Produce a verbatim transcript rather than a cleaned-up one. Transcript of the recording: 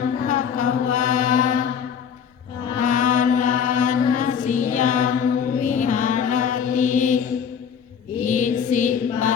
ภะคะวา พาราณสียังวิหารติ อิสิป